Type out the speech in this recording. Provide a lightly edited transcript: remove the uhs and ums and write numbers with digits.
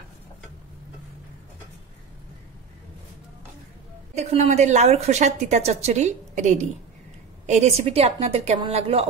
দেখুন আমাদের লাউয়ের খোসার তিতা চচ্চড়ি রেডি। এই রেসিপিটি আপনাদের কেমন লাগলো?